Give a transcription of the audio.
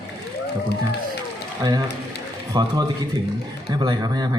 ขอบคุณครับ อะไรนะครับ ขอโทษที่คิดถึงไม่เป็นไรครับให้อภัย